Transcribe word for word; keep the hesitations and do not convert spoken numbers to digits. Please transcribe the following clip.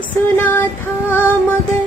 सुना था मगर।